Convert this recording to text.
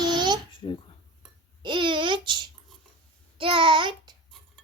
Şuraya koy. 3, 4.